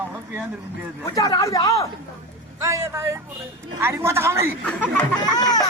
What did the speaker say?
உனக்கு ஏன் இருக்க முடியாது. உச்சாரு ஆடுவியா? நான் எழுப்பிடுறேன். அடி மொத்த காமெடி.